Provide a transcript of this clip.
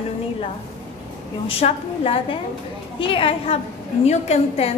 Ano nila, yung shop nila. Then, here I have new content.